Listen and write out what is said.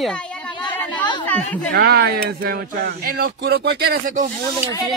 Cállense, muchachos. En lo oscuro cualquiera se confunde.